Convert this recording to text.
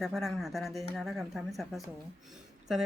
balaṃ, arahantānañca tejena rakkhaṃ bandhāmi sabbaso. Sabbe